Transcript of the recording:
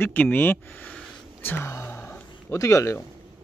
느낌이. 자, 어떻게 할래요?